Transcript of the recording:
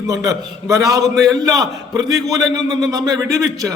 വരാവുന്ന എല്ലാ പ്രതികൂലങ്ങളിൽ നിന്നും നമ്മെ വിടുവിച്ച്.